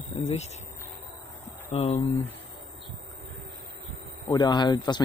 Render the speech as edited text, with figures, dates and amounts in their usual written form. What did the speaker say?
In Sicht. Oder halt, was man